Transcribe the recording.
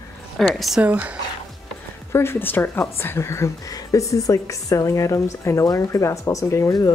Alright, so first we have to start outside of my room. This is like selling items. I no longer play basketball, so I'm getting rid of